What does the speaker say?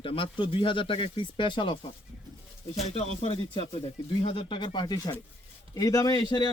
মাত্র 2000 টাকা একটি স্পেশাল অফার। এই শাড়িটা অফারে দিচ্ছে আপনাদেরকে 2000 টাকার পার্টি শাড়ি। এই দামে এই শাড়ি।